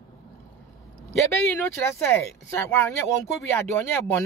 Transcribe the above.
Yɛbɛyi no kyerɛ sɛ wanyɛ wɔnkɔ wi adeɛ, ɔnyɛ bɔne.